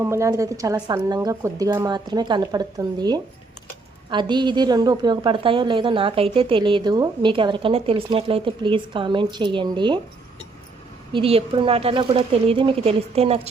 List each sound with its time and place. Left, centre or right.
0.0 s a woman's voice: centre
11.1 s a woman's voice: right